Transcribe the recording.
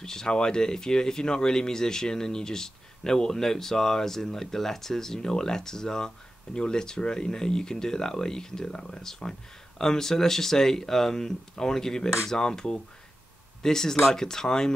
Which is how I do it. If you're not really a musician and you just know what notes are, as in like the letters, you know what letters are, and you're literate, you know, you can do it that way. You can do it that way. That's fine. So let's just say I want to give you a bit of example. This is like a time.